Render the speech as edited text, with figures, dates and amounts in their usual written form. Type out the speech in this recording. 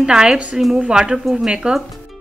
Types remove waterproof makeup.